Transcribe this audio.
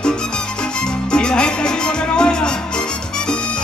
Y la gente aquí, ¿por qué no baila?